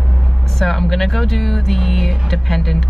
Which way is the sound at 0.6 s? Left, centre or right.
Centre.